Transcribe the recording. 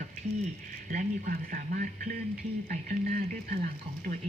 กับที่ และมีความสามารถเคลื่อนที่ไปข้างหน้าด้วยพลังของตัวเอง